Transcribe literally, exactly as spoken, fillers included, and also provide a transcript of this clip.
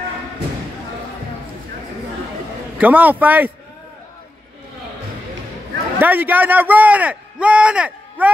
Come on, Faith. There you go. Now run it. Run it.